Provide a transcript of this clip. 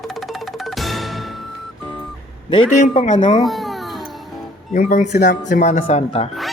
Ito yung pang ano, yung pang Semana Santa.